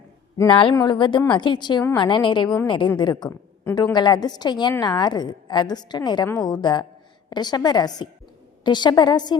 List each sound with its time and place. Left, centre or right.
0.3 s a woman's voice: centre